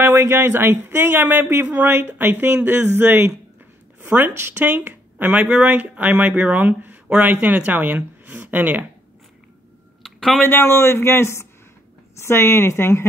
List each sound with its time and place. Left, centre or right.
0.0 s speech: right
5.4 s speech: centre
10.0 s a sound: centre
10.4 s a man's voice: left